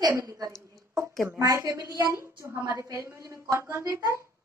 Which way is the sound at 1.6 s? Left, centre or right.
Right.